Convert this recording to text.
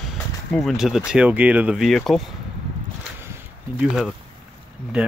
Moving to the tailgate of the vehicle, you do have a dent.